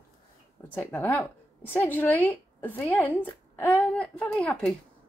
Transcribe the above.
We'll take that out. Essentially, the end, and very happy.